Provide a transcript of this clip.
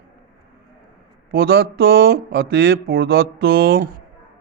প্রদত্ত, অতএব প্রদত্ত।